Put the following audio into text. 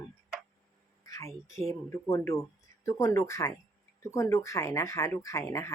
ไข่เค็มทุกคนดู ทุกคนดูไข่ ทุกคนดูไข่นะคะ ดูไข่นะคะ